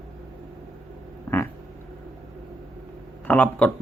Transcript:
ถ้าเรากด